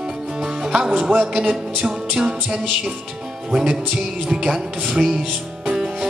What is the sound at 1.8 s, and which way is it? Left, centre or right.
Music, centre.